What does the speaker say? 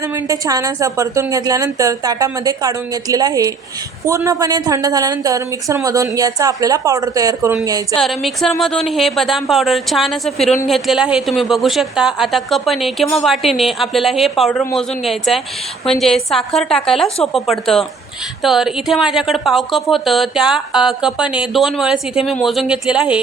मिनटं छान असं परतून घेतल्यानंतर ताटामध्ये काढून घेतलेलं आहे. पूर्णपणे थंड झाल्यानंतर मिक्सरमधून याचा आपल्याला पावडर तयार करून घ्यायचं. तर मिक्सरमधून हे बदाम पावडर छान असं फिरून घेतलेलं आहे, तुम्ही बघू शकता. आता कपने किंवा वाटीने आपल्याला हे पावडर मोजून घ्यायचं आहे, म्हणजे साखर टाकायला सोपं पडतं. तर इथे माझ्याकडे पाव कप होतं, त्या कपाने 2 वेळेस इथे मी मोजून घेतलेलं आहे.